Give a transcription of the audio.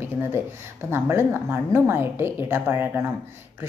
അപ്പം നമ്മൾ മണ്ണുമായിട്ട് ഇടപഴകണം.